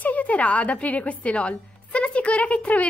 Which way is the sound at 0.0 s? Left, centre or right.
Left.